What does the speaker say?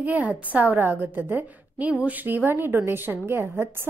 10,000 ಆಗುತ್ತದೆ. ನೀವು ಶ್ರೀವಾಣಿ ಡೊನೇಷನ್ಗೆ 10,000.